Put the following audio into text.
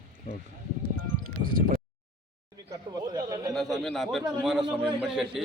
అన్న స్వామి, నా పేరు కుమారస్వామి ఎమ్మశెట్టి.